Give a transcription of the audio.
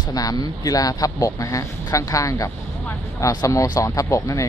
สนามกีฬาทัพบกนะฮะข้างๆกับ สโมสรทัพบกนั่นเอง